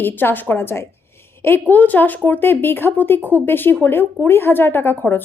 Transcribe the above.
চাষ করা যায়। এই কুল চাষ করতে বিঘা প্রতি খুব বেশি হলেও 20,000 টাকা খরচ।